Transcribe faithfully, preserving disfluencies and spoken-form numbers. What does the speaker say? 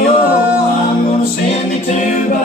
Oh, I'm gonna send thee to.